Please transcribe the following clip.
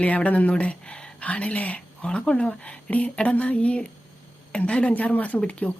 അവിടെ നിന്നൂടെ? ആണല്ലേ, ഓളെ കൊണ്ടുപോവാ. എടി എടാ, എന്നാ ഈ എന്തായാലും 5-6 മാസം പിടിക്കുമോ?